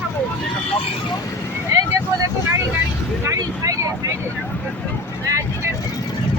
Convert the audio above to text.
এই দেখো দেখো, গাড়ি গাড়ি গাড়ি, সাইডে সাইডে। হ্যাঁ, ঠিক আছে।